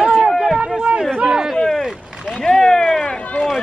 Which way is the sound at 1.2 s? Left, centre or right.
Right.